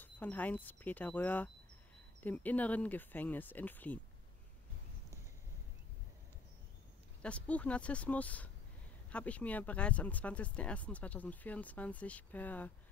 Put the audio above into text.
Von Heinz-Peter Röhr, Dem inneren Gefängnis entfliehen. Das Buch Narzissmus habe ich mir bereits am 20.01.2024 per